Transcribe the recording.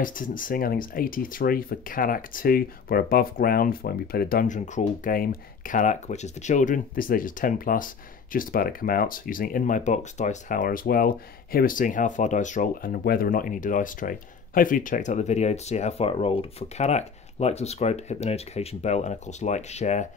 Distancing, I think it's 83 for Cadac 2. We're above ground when we play the dungeon crawl game, Cadac, which is for children. This is ages 10 plus, just about to come out, using In My Box Dice Tower as well. Here we're seeing how far dice roll and whether or not you need a dice tray. Hopefully you checked out the video to see how far it rolled for Cadac. Like, subscribe, hit the notification bell, and of course like, share.